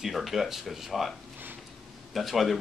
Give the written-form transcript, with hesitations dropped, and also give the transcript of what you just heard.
Eat our guts because it's hot. That's why they.